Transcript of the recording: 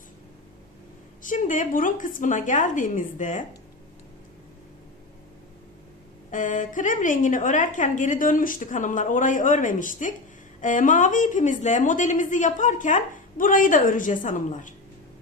Şimdi burun kısmına geldiğimizde krem rengini örerken geri dönmüştük hanımlar. Orayı örmemiştik. Mavi ipimizle modelimizi yaparken burayı da öreceğiz hanımlar.